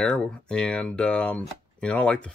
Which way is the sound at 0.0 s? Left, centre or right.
Centre.